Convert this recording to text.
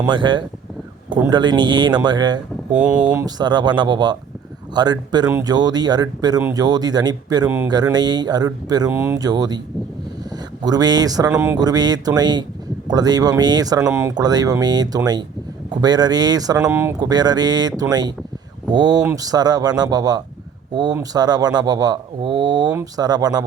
நமக. குண்டலினியே நமக. ஓம் சரவணபவா. அருட்பெரும் ஜோதி அருட்பெரும் ஜோதி தனிப்பெரும் கருணையை அருட்பெரும் ஜோதி. குருவே சரணம் குருவே துணை. குலதெய்வமே சரணம் குலதெய்வமே துணை. குபேரரே சரணம் குபேரரே துணை. ஓம் சரவணபவா. ஓம் சரவணபவா. ஓம் சரவண.